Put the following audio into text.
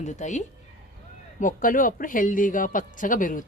అందుతాయి. మొక్కలు అప్పుడు హెల్దీగా పచ్చగా పెరుగుతాయి.